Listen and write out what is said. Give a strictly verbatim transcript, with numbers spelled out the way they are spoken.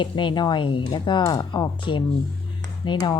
หน่อยๆ แล้วก็ออกเค็ม น้อยๆ